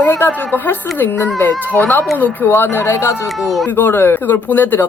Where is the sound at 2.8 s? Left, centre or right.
Left.